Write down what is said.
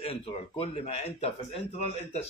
Enteral. كل ما انت في ال enteral انت.